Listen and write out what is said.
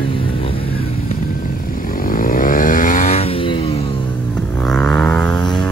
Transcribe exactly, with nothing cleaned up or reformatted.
(no speech)